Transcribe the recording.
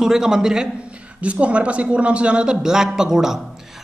सूर्य का मंदिर है, जिसको हमारे पास एक और नाम से जाना जाता है ब्लैक पगोडा।